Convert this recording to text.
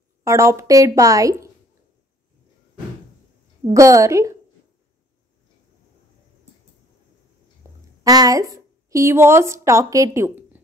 Adopted by girl as he was talkative.